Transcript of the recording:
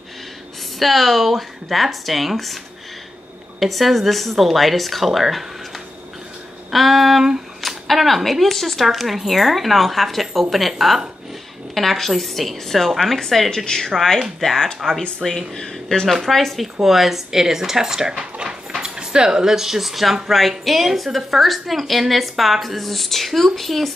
So that stinks. It says this is the lightest color. I don't know, maybe it's just darker in here and I'll have to open it up and actually see. So I'm excited to try that. Obviously, there's no price because it is a tester. So let's just jump right in. So the first thing in this box is this two-piece